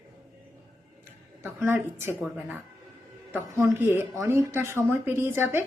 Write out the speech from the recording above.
তখন আর ইচ্ছে করবে না, তখন গিয়ে অনেকটা সময় পেরিয়ে যাবে।